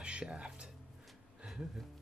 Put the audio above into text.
Shaft.